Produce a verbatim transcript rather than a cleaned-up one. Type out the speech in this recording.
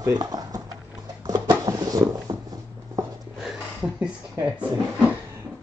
Esquece.